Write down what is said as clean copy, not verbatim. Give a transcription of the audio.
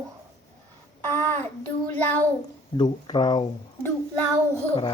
อาดูเรา ดุเรา ดุเรา คร